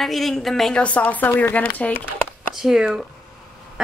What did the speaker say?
I'm eating the mango salsa we were gonna take to.